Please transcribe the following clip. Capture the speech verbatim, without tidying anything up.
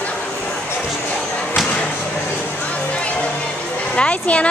Nice, Hannah.